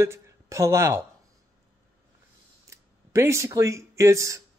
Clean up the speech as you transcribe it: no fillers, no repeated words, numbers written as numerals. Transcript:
It Pilau. Basically, it's